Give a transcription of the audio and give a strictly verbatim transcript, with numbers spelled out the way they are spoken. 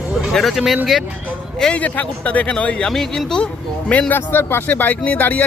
এটা হচ্ছে main gate. এই যে ঠাকুরটা দেখে নাও, এই আমি কিন্তু মেন রাস্তার পাশে বাইক নিয়ে দাঁড়িয়ে।